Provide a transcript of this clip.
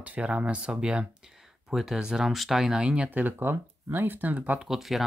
Otwieramy sobie płytę z Rammsteina i nie tylko. No i w tym wypadku otwieramy.